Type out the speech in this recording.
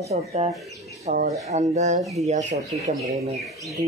सोता है और अंदर दिया सोती कमरे में।